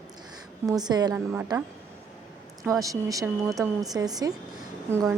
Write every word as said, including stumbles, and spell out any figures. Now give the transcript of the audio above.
మూసేయాలన్నమాట. Washing machine మూత మూసేసి ఇంకో.